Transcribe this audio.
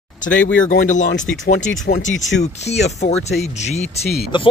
Today we are going to launch the 2022 Kia Forte GT. The